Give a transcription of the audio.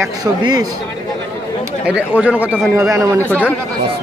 120। এটা ওজন কতখানি হবে আনুমানিক ওজন?